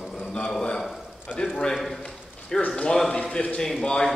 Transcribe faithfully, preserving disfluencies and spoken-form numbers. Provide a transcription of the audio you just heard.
But I'm not allowed. I did bring, here's one of the fifteen volumes.